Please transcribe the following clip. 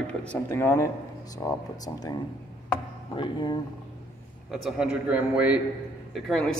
Put something on it, so I'll put something right here. That's 100 gram weight. It currently